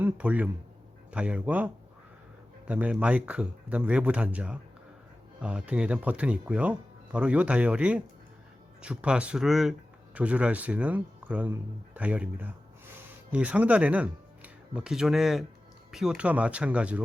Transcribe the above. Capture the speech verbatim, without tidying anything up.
볼륨 다이얼과 그다음에 마이크, 그다음에 외부 단자 아, 등에 대한 버튼이 있고요. 바로 이 다이얼이 주파수를 조절할 수 있는 그런 다이얼입니다. 이 상단에는 뭐 기존의 피오투와 마찬가지로.